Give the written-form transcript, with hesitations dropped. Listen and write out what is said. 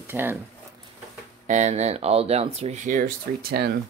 10. And then all down through here is 310.